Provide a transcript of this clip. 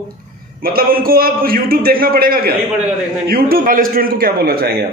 मतलब उनको अब यूट्यूब देखना पड़ेगा क्या? नहीं पड़ेगा देखना। यूट्यूब वाले स्टूडेंट को क्या बोलना चाहेंगे आप?